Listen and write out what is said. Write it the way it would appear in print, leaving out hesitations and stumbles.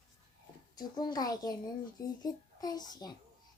누군가에게는 느긋한 시간.